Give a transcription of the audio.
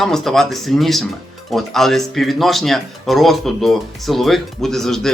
Ставати сильнішими. От, але співвідношення росту до силових буде завжди.